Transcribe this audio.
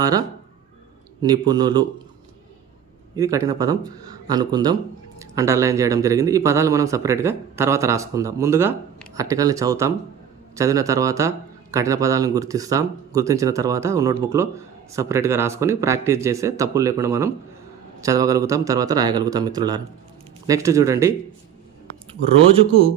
నిపుణులు. ఇది కఠిన పదం అనుకుందాం, అండర్లైన్ చేయడం జరిగింది. ఈ పదాలు మనం సపరేట్గా తర్వాత రాసుకుందాం. ముందుగా ఆర్టికల్ని చదువుతాం. చదివిన తర్వాత కఠిన పదాలను గుర్తిస్తాం. గుర్తించిన తర్వాత నోట్బుక్లో సపరేట్గా రాసుకొని ప్రాక్టీస్ చేస్తే తప్పులు లేకుండా మనం చదవగలుగుతాం, తర్వాత రాయగలుగుతాం మిత్రులారా. నెక్స్ట్ చూడండి, రోజుకు.